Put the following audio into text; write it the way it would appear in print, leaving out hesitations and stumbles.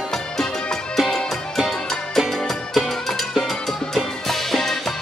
(no speech)